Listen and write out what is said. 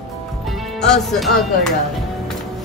22个人。